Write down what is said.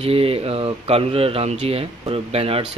ये कालूरा राम जी हैं और बैनाड़ से।